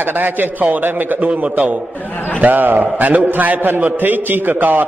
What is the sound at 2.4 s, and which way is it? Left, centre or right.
A man's voice, right.